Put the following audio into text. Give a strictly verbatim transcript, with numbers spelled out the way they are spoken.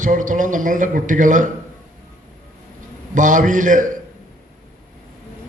സംബന്ധിച്ചിടത്തോളം നമ്മളുടെ കുട്ടികൾ ഭാവിയിൽ.